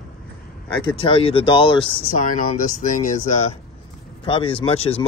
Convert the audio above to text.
I could tell you the dollar sign on this thing is probably as much as